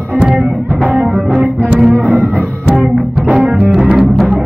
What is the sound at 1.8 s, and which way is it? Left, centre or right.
Music, centre.